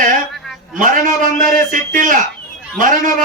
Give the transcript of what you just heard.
ಮರಣ ಬಂದರೆ ಸಿಟ್ಟಿಲ್ಲ, ಮರಣ.